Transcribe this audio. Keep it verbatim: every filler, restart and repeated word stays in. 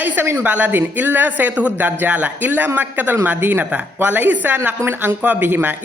লাইসা মিন বালাদিন ইল্লা সায়াতুহু দাজ্জালা ইল্লা মাক্কাতাল মাদিনাতা ওয়া লাইসা নাকুমিন আনকা বিহিমা।